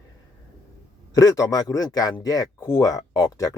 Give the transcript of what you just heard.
เรื่องต่อมาคือเรื่องการแยกขั้วออกจาก